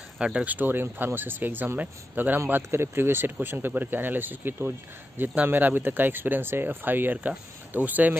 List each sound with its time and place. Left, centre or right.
0.2 s speech: centre
0.5 s speech: right